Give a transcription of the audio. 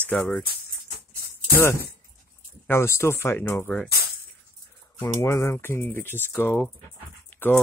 Discovered. Look, now they're still fighting over it. When one of them can just go.